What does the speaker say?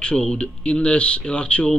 In this